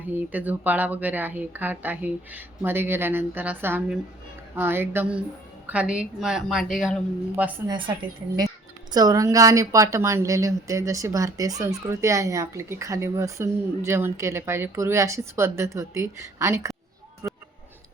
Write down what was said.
इथे झोपाळा वगैरे आहे, खाट आहे. मध्ये गेल्यानंतर असं आम्ही एकदम खाली मांडी घालून बसण्यासाठी त्यांनी चौरंगा आणि पाट मांडलेले होते. जशी भारतीय संस्कृती आहे आपली की खाली बसून जेवण केले पाहिजे. पूर्वी अशीच पद्धत होती आणि.